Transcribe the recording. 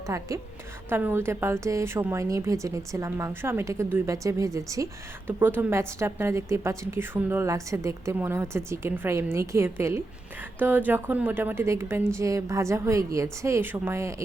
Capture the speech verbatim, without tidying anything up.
থাকে। তো আমি উল্টে পাল্টে সময় নিয়ে ভেজে নিচ্ছিলাম মাংস। আমি এটাকে দুই ব্যাচে ভেজেছি। তো প্রথম ব্যাচটা আপনারা দেখতেই পাচ্ছেন কি সুন্দর লাগছে দেখতে, মনে হচ্ছে চিকেন ফ্রাই এমনি খেয়ে ফেলি। তো যখন মোটামুটি দেখবেন যে ভাজা হয়ে গিয়েছে, এ সময়।